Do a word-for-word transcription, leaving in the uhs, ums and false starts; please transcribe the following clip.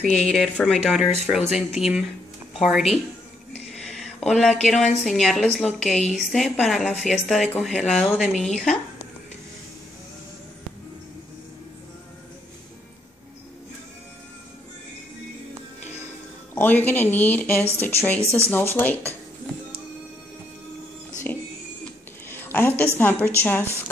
Created for my daughter's Frozen theme party. Hola, quiero enseñarles lo que hice para la fiesta de congelado de mi hija. All you're gonna need is to trace a snowflake. See? I have this Pampered Chef.